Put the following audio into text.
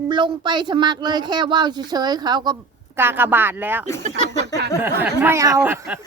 ลงไปสมัครเลยแค่ว่าวเฉยๆเขาก็กากบาทแล้ว ไม่เอา